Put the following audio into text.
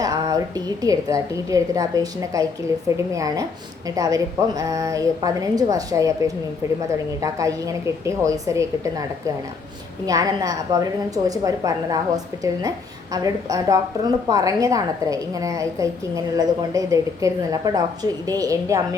ഒരു TT എടുത്തതാണ്. TT എടുത്തിട്ട് ആ പേഷ്യൻ്റെ കൈക്ക് ലിംഫെഡിമയാണ്. എന്നിട്ട് അവരിപ്പം 15 വർഷമായി ആ പേഷ്യൻ്റ് ലിംഫെഡിമ തുടങ്ങിയിട്ട് ആ കൈ ഇങ്ങനെ കെട്ടി ഹോയ്സറിയൊക്കെ ഇട്ട് നടക്കുകയാണ്. ഞാനന്ന് അപ്പോൾ അവരോട് ഇങ്ങനെ ചോദിച്ചപ്പോൾ അവർ പറഞ്ഞത് ആ ഹോസ്പിറ്റലിൽ നിന്ന് അവരോട് ഡോക്ടറിനോട് പറഞ്ഞതാണത്രേ, ഇങ്ങനെ ഈ കൈക്ക് ഇങ്ങനെയുള്ളത് കൊണ്ട് ഇത് എടുക്കരുതെന്നില്ല. അപ്പോൾ ഡോക്ടർ ഇതേ എൻ്റെ അമ്മ.